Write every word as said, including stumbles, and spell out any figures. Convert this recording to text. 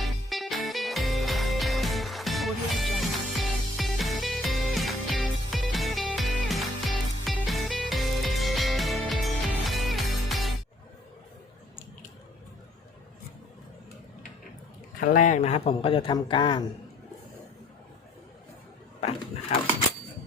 Audio Jungle. ขั้นแรกนะครับผมก็จะทำการ ตัดนะครับ